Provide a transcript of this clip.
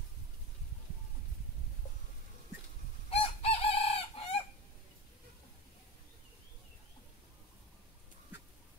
(no speech)